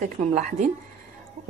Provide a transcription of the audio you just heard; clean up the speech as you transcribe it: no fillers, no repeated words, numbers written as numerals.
كما ملاحظين.